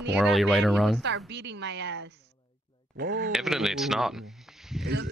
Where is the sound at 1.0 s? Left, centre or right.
Right.